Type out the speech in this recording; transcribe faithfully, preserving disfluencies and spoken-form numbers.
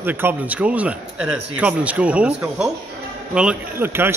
The Cobden School, isn't it? It is, yes. Cobden School Hall. Cobden School Hall. Well, look, look, Coach,